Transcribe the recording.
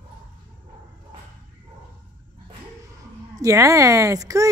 Yes, good.